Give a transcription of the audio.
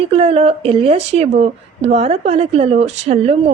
Eliashib, ద్వారపాలకులలో Shallum.